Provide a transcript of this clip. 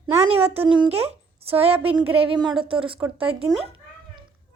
ನಾನಿವತ್ತು ನಿಮಗೆ soybean gravy ಮಾಡೋದು ತೋರಿಸ್ಕೊಡ್ತಾ ಇದ್ದೀನಿ.